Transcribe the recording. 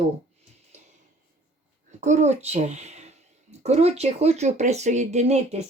Коротше, хочу присоєдинитися.